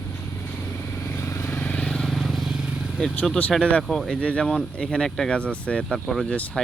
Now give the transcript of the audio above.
এর চতুর্থ সাইডে দেখো, এই যে যেমন এখানে একটা গাছ আছে, তারপরে যে।